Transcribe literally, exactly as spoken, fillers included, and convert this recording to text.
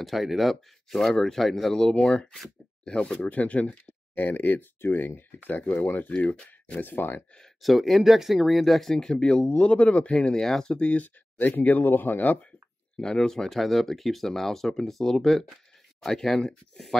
And tighten it up. So I've already tightened that a little more to help with the retention, and it's doing exactly what I wanted to do, and it's fine. So indexing and reindexing can be a little bit of a pain in the ass with these. They can get a little hung up. And I notice when I tie that up, it keeps the mouths open just a little bit. I can fight.